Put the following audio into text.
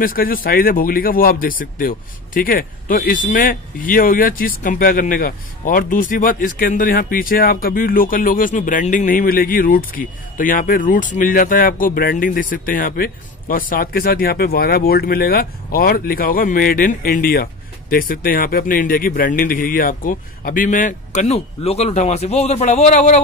इसका जो साइज है भोगली का वो आप देख सकते हो, ठीक है। तो इसमें ये हो गया चीज कंपेयर करने का। और दूसरी बात, इसके अंदर यहाँ पीछे आप कभी लोकल लोगे उसमें ब्रांडिंग नहीं मिलेगी रूट्स की, तो यहाँ पे रूट्स मिल जाता है आपको, ब्रांडिंग देख सकते हैं यहाँ पे। और साथ के साथ यहाँ पे वारा बोल्ट मिलेगा और लिखा होगा मेड इन इंडिया, देख सकते हैं यहाँ पे अपने इंडिया की ब्रांडिंग दिखेगी आपको। अभी मैं कन्नू लोकल उठा वहां से, वो उधर पड़ा, वो रहा, वो रहा।